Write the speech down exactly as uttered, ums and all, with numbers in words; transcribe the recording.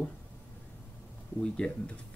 We get the